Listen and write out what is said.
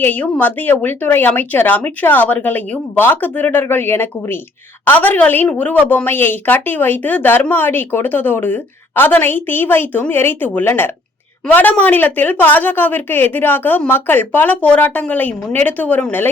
மத்திய உள்துறை அமைச்சர் அமித்ஷா அவர்களையும் வாக்கு திருடர்கள் என கூறி அவர்களின் உருவ பொம்மையை கட்டி வைத்து தர்ம அடி கொடுத்ததோடு அதனை தீ வைத்தும் எரித்து உள்ளனர். வடமாநிலத்தில் பாஜகவிற்கு எதிராக மக்கள் பல போராட்டங்களை முன்னெடுத்து வரும் நிலையில்.